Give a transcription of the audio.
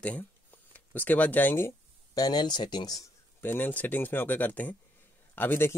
हैं। उसके बाद जाएंगे panel settings. Panel settings में ओके करते हैं। अभी देखिए।